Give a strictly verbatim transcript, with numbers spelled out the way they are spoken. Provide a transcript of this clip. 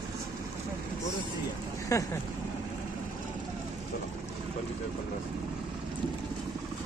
चलो, पंचेचाळीस पन्नास.